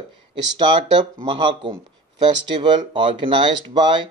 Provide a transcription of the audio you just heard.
Startup Mahakumbh Festival organized by